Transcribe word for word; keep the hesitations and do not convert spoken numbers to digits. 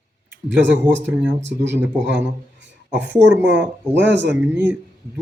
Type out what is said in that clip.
Для загострення це дуже непогано. А форма леза мені.